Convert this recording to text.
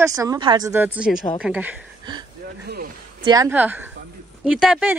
这什么牌子的自行车？我看看。捷安特。你带备。